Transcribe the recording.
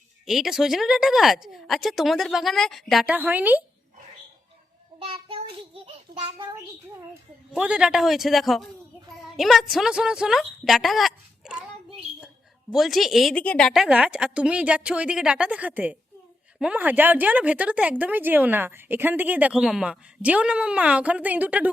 এইটা সজনে ডাঁটা গাছ। আচ্ছা, তোমাদের বাগানে ডাঁটা হয়নি? কোথায় ডাঁটা হয়েছে দেখো। ইমা শোনো শোনো শোনো, ডাঁটা গাছ বলছি, এইদিকে ডাঁটা গাছ আর তুমি যাচ্ছ ওইদিকে ডাঁটা দেখাতে। মামা যাও, যেও না ভেতরে তো একদমই যেও না, এখান থেকেই দেখো মাম্মা। যেও না মাম্মা, ওখানে তো ইঁদুরটা।